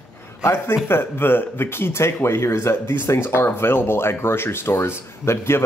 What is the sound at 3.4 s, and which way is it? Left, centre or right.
Speech, left.